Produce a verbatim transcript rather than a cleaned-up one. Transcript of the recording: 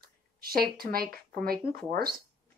shape to make for making cores.